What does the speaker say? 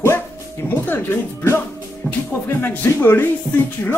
Quoi? Ils montent dans le grenier du bloc. Puis ils croient vraiment que j'ai volé ses culottes.